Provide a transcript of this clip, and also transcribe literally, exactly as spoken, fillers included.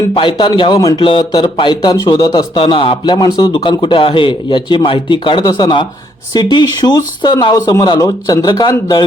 पायतान घ्यावं म्हटलं तर पायतान शोधत असताना आपल्या माणसाचं दुकान कुठे आहे याची माहिती काढत असताना सिटी शूजचं नाव समोर आलो. चंद्रकांत दळवी.